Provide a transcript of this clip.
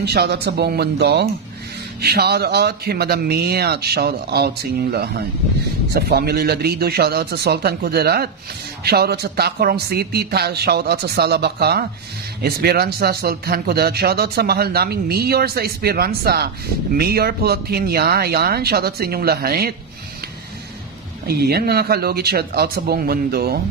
Shoutout sa buong mundo. Shoutout kay Madam Mia. Shoutout sa inyong lahat. Sa Family Ladrido, shoutout sa Sultan Kudarat. Shoutout sa Tacurong City. Shoutout sa Salabaca, Esperanza, Sultan Kudarat. Shoutout sa mahal naming Mayor sa Esperanza, Mayor Plotinia. Ayan, shoutout sa inyong lahat. Ayan mga kalugit, shoutout sa buong mundo.